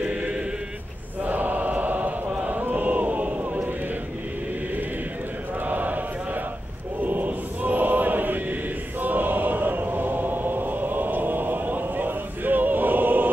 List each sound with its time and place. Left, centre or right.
0.0 s choir: right
1.2 s chant: right
2.6 s a sound: right
5.7 s a sound: right
7.0 s chant: right
9.0 s choir: right